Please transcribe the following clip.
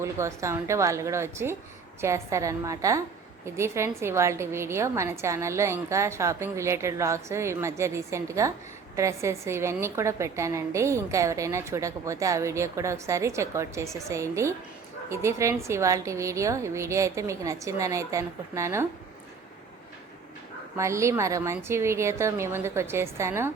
పూలు కోస్తూ ఉంటే వాళ్ళు కూడా వచ్చి చేస్తారనమాట. ఇది ఫ్రెండ్స్ ఇవాళ వీడియో. మన ఛానల్లో ఇంకా shopping related vlogs, ఈ మధ్య రీసెంట్గా డ్రెస్సెస్ ఇవన్నీ కూడా పెట్టానండి. ఇంకా ఎవరైనా చూడకపోతే ఆ వీడియో కూడా ఒకసారి చెక్అవుట్ చేసేసేయండి. ఇది ఫ్రెండ్స్ ఇవాళ వీడియో. ఈ వీడియో అయితే మీకు నచ్చిందని అయితే అనుకుంటున్నాను. మళ్ళీ మరో మంచి వీడియోతో మీ ముందుకు వచ్చేస్తాను.